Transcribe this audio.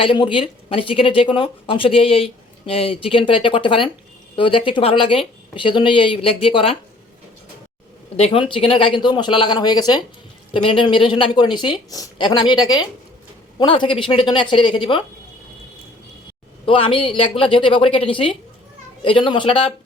চাইলে মুরগির মানে চিকেনের যে কোনো অংশ দিয়েই এই চিকেন ফ্রাইটা করতে পারেন। তো দেখতে একটু ভালো লাগে, সেজন্যই এই লেগ দিয়ে করা। দেখুন চিকেনের গায়ে কিন্তু মশলা লাগানো হয়ে গেছে। তো ম্যারিনেশনটা আমি করে নিছি। এখন আমি এটাকে 15 থেকে 20 মিনিটের জন্য এক সাইডে রেখে দিব। তো আমি লেগগুলো যেহেতু এভাবে করে কেটে নিছি, এই জন্য মশলাটা।